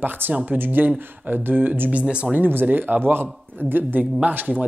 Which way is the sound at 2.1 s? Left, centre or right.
Right.